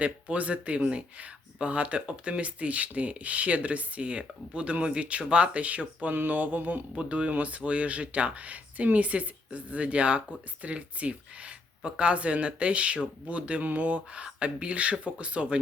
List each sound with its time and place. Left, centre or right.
0.0 s speech: right
6.1 s mantra: right
6.9 s speech: right